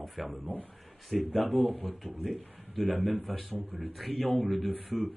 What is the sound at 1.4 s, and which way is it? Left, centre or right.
Speech, left.